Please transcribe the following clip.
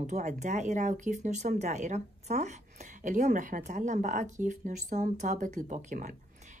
موضوع الدائرة وكيف نرسم دائرة، صح؟ اليوم رح نتعلم بقى كيف نرسم طابة البوكيمون.